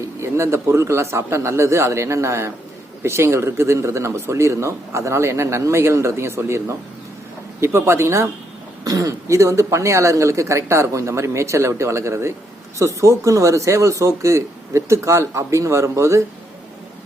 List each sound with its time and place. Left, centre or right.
0.2 s speech: right